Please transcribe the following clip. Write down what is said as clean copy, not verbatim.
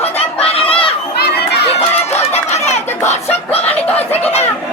হতে পারে না। কি করে বলতে পারে যে ধর্ষক প্রমাণিত হয়েছে কিনা?